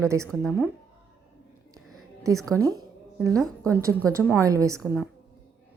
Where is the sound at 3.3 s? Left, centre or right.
Centre.